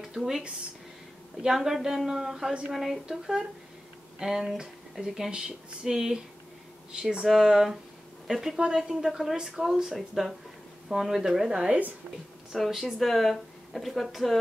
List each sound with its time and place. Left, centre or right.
0.0 s a sound: centre
1.4 s speech: centre
7.2 s speech: centre
12.5 s speech: centre